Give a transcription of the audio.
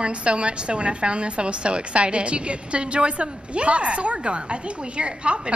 So much, so when I found this, I was so excited. Did you get to enjoy some popped sorghum? I think we hear it popping.